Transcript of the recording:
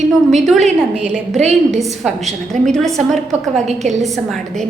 ಇನ್ನು ಮಿದುಳಿನ ಮೇಲೆ brain dysfunction, ಅಂದರೆ ಮಿದುಳು ಸಮರ್ಪಕವಾಗಿ ಕೆಲಸ ಮಾಡದೆ.